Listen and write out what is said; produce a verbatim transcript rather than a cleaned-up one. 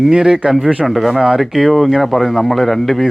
ഇനിയൊരു കൺഫ്യൂഷൻ ഉണ്ട്. കാരണം ആരൊക്കെയോ ഇങ്ങനെ പറയും നമ്മൾ രണ്ട് പീസ്.